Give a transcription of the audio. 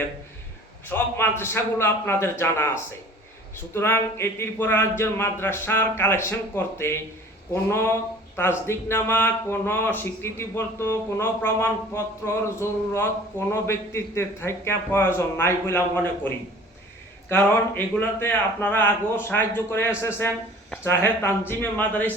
সব মাদ্রাসাগুলো আপনাদের জানা আছে। সুতরাং এই ত্রিপুরা রাজ্যের মাদ্রাসার কালেকশন করতে কোনো তাসদিকনামা, কোনো স্বীকৃতিপত্র, কোনো প্রমাণপত্রর জরুরত কোনো ব্যক্তিত্বের থাকা প্রয়োজন নাই বলে মনে করি। কারণ এগুলাতে আপনারা আগেও সাহায্য করে এসেছেন, চাহে তানজিমে মাদারিস।